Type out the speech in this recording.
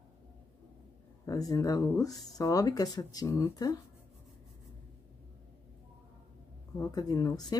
Fazendo a luz, sobe com essa tinta. Coloca de novo, sempre.